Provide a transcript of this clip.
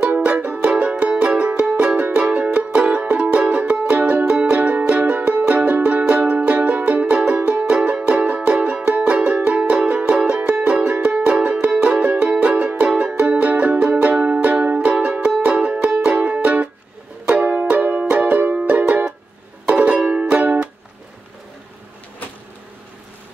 (no speech)